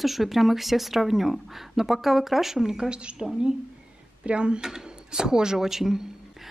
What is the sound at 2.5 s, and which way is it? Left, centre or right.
Speech, centre.